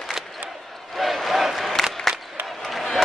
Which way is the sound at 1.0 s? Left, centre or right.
Centre.